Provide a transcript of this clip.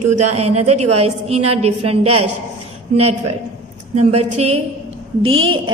To the another device in a different dash network. Number 3,